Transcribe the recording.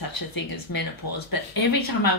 Such a thing as menopause, but every time I